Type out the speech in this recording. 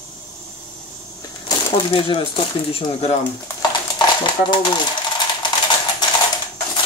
Odmierzymy 150 gram makaronu.